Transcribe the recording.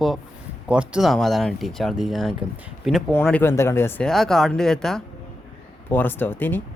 കുറച്ച് സമാധാനം കിട്ടി ഛർദ്ദിക്കാനൊക്കെ. പിന്നെ പോണടിക്കും എന്താ കണ്ടു? ആ കാടിന്റെ പേത്താ ഫോറസ്റ്റോ തേനി.